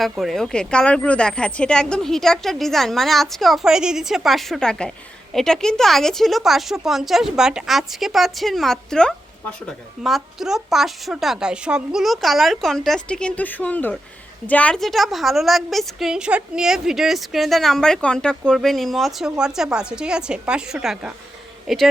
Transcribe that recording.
করে। ওকে, কালারগুলো দেখাচ্ছে। এটা একদম হিট একটা ডিজাইন, মানে আজকে অফারে দিয়ে দিচ্ছে 500 টাকায়। এটা কিন্তু আগে ছিল 550, বাট আজকে পাচ্ছেন মাত্র 500 টাকায়। মাত্র 500 টাকায়। সবগুলো কালার কন্ট্রাস্টই কিন্তু সুন্দর। যার যেটা ভালো লাগবে স্ক্রিনশট নিয়ে ভিডিওর স্ক্রিনে দেওয়া নাম্বারে কন্ট্যাক্ট করবেন। ইমো আছে, হোয়াটসঅ্যাপ আছে, ঠিক আছে? 500 টাকা এটা।